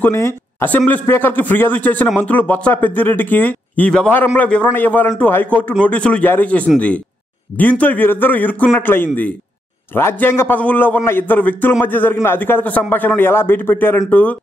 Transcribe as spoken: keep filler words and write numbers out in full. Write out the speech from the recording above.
తీసుకుని అసెంబ్లీ స్పీకర్కి ఫిర్యాదు చేసిన మంత్రులు బొత్స పెద్దిరెడ్డికి ఈ వ్యవహారంలో వివరణ ఇవ్వాలంటూ హైకోర్టు నోటీసులు జారీ చేసింది. దీంతో వీరిద్దరూ ఇరుక్కున్నట్లయింది. రాజ్యాంగ పదవుల్లో ఉన్న ఇద్దరు వ్యక్తుల మధ్య జరిగిన అధికారిక సంభాషణను ఎలా బయటపెట్టారంటూ